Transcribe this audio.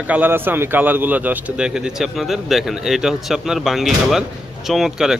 Colour আছে, আমি কালারগুলো জাস্ট দেখে দিচ্ছি আপনাদের। দেখেন এটা হচ্ছে আপনার বাঙ্গি কালার, চমৎকার।